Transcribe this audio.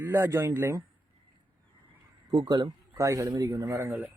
எல்லா ஜாயிண்ட்லேயும் பூக்களும் காய்களும் இருக்கும் இந்த மரங்களில்.